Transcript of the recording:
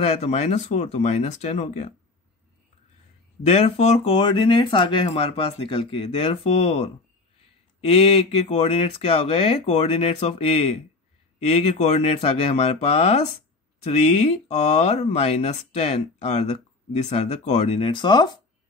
रहा है तो -4, तो -10 हो गया। देयरफॉर कोऑर्डिनेट्स आ गए हमारे पास निकल के। देयरफॉर ए के कोऑर्डिनेट्स क्या हो गए, coordinates of ए, ए के कोऑर्डिनेट्स आ गए हमारे पास 3 और -10 this are the coordinates of।